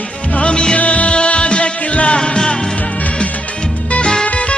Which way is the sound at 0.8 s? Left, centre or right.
Left.